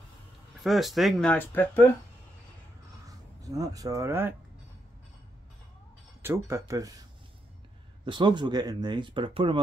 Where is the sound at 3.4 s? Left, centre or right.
Centre.